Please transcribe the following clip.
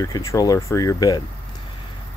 Controller for your bed.